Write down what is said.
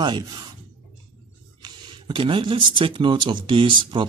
5. Okay, now let's take note of this property.